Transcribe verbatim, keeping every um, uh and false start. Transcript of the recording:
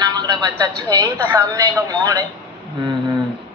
नामक बच्चा यही तो सामने एगो मोड़ है। हम्म हम्म।